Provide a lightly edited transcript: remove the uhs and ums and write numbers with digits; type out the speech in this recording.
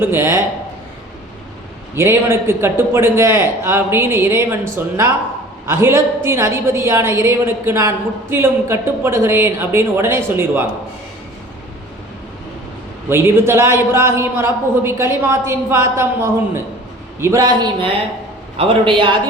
சொல்லுங்க, இறைவனுக்கு கட்டுப்படுங்க அப்படின்னு இறைவன் சொன்னா அகிலத்தின் அதிபதியான இறைவனுக்கு நான் முற்றிலும் கட்டுப்படுகிறேன் அப்படின்னு உடனே சொல்லிடுவாங்க. வைதிபுத்தலா இப்ராஹிம் ரப்புஹு பி கலிமாத்தின் ஃபாத்தம் மஹுன்னு, இப்ராஹீம அவருடைய